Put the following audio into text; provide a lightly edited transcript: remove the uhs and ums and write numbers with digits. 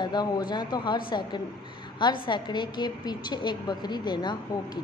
हो जाएँ तो हर सैकड़े के पीछे एक बकरी देना होगी।